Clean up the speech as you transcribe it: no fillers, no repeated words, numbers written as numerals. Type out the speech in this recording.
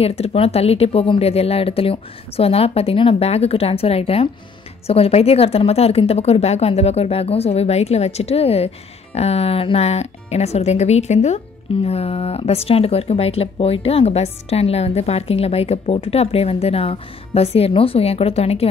எடுத்துகிட்டு போனால் தள்ளிட்டே போக முடியாது எல்லா இடத்துலையும். ஸோ அதனால் பார்த்தீங்கன்னா நான் பேக்குக்கு ட்ரான்ஸ்ஃபர் ஆகிட்டேன். ஸோ கொஞ்சம் பைத்தியக்காரத்தனமாக தான் இருக்குது. இந்த பக்கம் ஒரு பேக்கும் அந்த பக்கம் ஒரு பேக்கும். ஸோ போய் பைக்கில் வச்சுட்டு நான் என்ன சொல்கிறது, எங்கள் வீட்டிலேருந்து பஸ் ஸ்டாண்டுக்கு வரைக்கும் பைக்கில் போயிட்டு அங்கே பஸ் ஸ்டாண்டில் வந்து பார்க்கிங்கில் பைக்கை போட்டுட்டு அப்படியே வந்து நான் பஸ் ஏறணும். ஸோ என் கூட துணைக்கு.